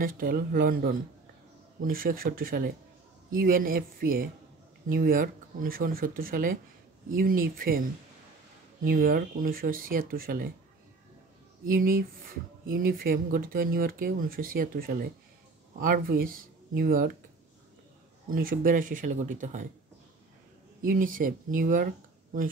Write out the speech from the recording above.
International London 1961 সালে। UNFPA new York 1969 সালে। UNIFEM new York 1976 সালে। ইউনিফেম গঠিত হয় নিউ ইয়র্কে 1976 সালে। আরভিস নিউ ইয়র্ক 1982 সালে গঠিত হয়। UNICEF new York.